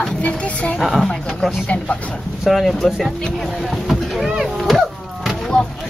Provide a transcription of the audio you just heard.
50 cent? Oh my God, you 10 bucks. Seorang 50 sen.